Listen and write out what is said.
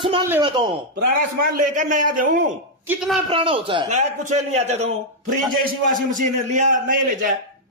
सामान लेवा तो? पुराना सामान लेकर नया दूं। कितना पुराना होता है? मैं कुछ लिया था तो fridge, AC, washing machine लिया, नए ले जाए।